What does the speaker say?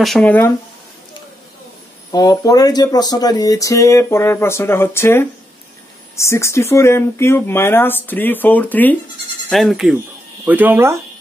সমাধান। পরের যে প্রশ্নটা দিয়েছে, পরের প্রশ্নটা হচ্ছে 64 m cube minus 343 n cube, ওইটা আমরা।